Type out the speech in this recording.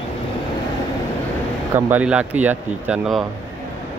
Kembali lagi ya di channel.